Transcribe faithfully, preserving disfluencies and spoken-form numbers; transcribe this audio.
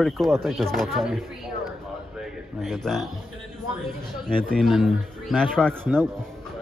Pretty cool. I think this Volkswagen. Look at that. Anything in Matchbox? Nope.